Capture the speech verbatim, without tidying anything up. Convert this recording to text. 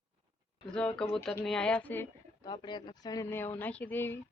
જો કબૂતરને આયા છે તો આપણે એને સણીને એવું નાખી દેવી.